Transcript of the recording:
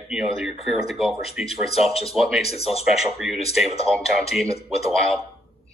You know, your career with the Gophers speaks for itself. Just what makes it so special for you to stay with the hometown team with the Wild?